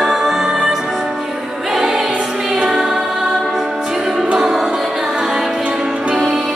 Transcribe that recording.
You raise me up to more than I can be.